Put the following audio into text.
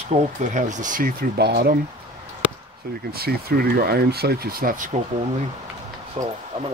Scope that has the see-through bottom, so you can see through to your iron sights. It's not scope only. So I'm going